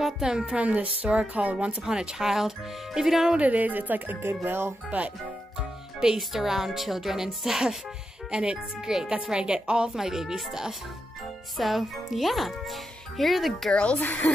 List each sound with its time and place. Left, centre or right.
0.0 s a woman's voice: centre
0.6 s speech: right
1.8 s a woman's voice: centre
3.3 s speech: right
5.6 s a woman's voice: centre
13.7 s speech: centre
13.9 s speech: left